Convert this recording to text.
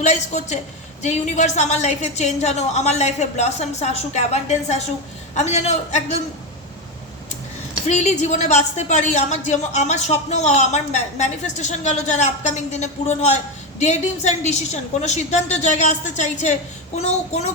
Visualise করছে যে universe আমার লাইফে চেঞ্জ আনো, আমার লাইফে ব্লসমস আসুক, অ্যাবান্ডেন্স আসুক, আমি যেন একদম ফ্রিলি জীবনে বাঁচতে পারি, আমার স্বপ্ন, আমার ম্যানিফেস্টেশন গেল যেন আপকামিং দিনে পূরণ হয়। Day dreams and decision, কোনো সিদ্ধান্তের জায়গায় আসতে চাইছে, কোনো কোনো।